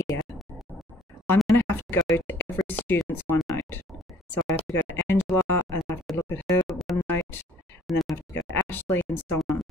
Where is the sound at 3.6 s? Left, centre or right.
Left.